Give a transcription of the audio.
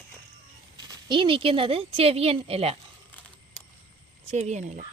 ഈ നിൽക്കുന്നത് ചെവിയൻ ഇല, ചെവിയൻ ഇല.